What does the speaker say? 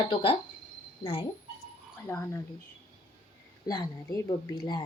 तो का नाही, लहान आले, लहान आले बब्बी, लहान.